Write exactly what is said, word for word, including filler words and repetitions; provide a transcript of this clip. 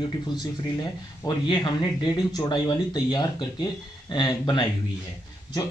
Beautiful सी frill है और ये हमने डेढ़ इंच चौड़ाई वाली तैयार करके बनाई हुई है। जो।